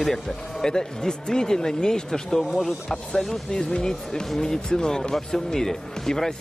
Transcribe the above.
Интеллекта. Это действительно нечто, что может абсолютно изменить медицину во всем мире. И в России.